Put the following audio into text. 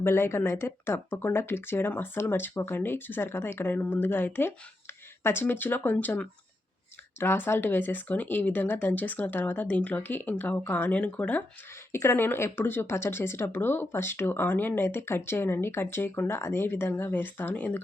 Bell icon అయితే తప్పకుండా click చేయడం అస్సలు మర్చిపోకండి. చూసారు కదా, ఇక్కడ నేను ముందుగా అయితే పచ్చిమిర్చిలో కొంచెం రా సాల్ట్ వేసేసుకొని ఈ విధంగా దంచేసుకున్న తర్వాత దీంట్లోకి ఇంకా ఒక ఆనియన్ కూడా, ఇక్కడ నేను ఎప్పుడు పచ్చడి చేసేటప్పుడు ఫస్ట్ ఆనియన్ అయితే కట్ చేయనండి. కట్ చేయకుండా అదే విధంగా వేస్తాను. ఎందుకంటే